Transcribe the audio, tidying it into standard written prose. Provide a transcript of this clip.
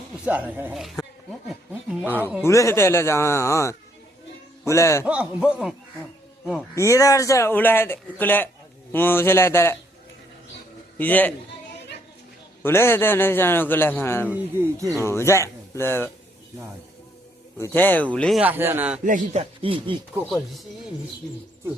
Ule hete le ja. Ule. Ida sa ule hete kule. Sele hete. Ije. Ule hete ne sa kule. Ije. Le. Ute ule ah sana. Le kita. I ko ko si si.